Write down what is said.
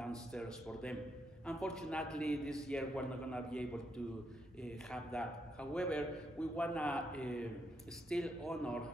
Downstairs for them. Unfortunately, this year we're not gonna be able to have that. However, we wanna still honor.